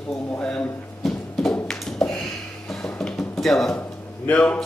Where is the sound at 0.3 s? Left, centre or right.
Centre.